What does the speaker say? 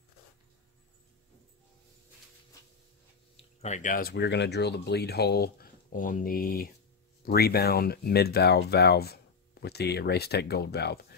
All right, guys, we're going to drill the bleed hole on the rebound mid-valve valve with the Racetech Gold valve.